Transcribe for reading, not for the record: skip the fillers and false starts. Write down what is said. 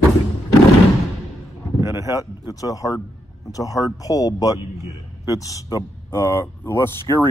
And it's a hard pull, but you can get it. It's a less scary.